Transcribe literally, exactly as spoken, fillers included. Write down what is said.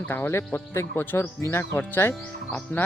তাহলে প্রত্যেক বছর বিনা খরচায় আপনার।